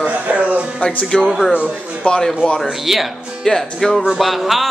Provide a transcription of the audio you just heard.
Like to go over a body of water. Yeah. Yeah, to go over a body of water.